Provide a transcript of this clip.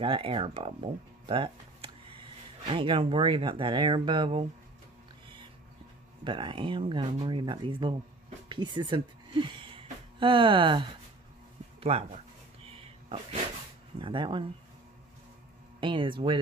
Got an air bubble, but I ain't going to worry about that air bubble. But I am going to worry about these little pieces of flour. Okay, now that one ain't as wet.